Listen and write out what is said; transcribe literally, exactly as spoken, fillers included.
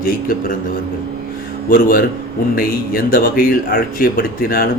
ஜெயிக்க பிறந்தவர்கள். ஒருவர் உன்னை எந்த வகையில் அலட்சியப்படுத்தினாலும்.